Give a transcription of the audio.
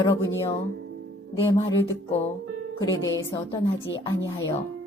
여러분이여, 내 말을 듣고 그레데에서 떠나지 아니하여.